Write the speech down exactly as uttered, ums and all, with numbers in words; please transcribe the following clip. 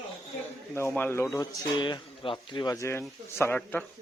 দেখো মাল লোড হচ্ছে, রাত্রি বাজেন সাড়ে আটটা।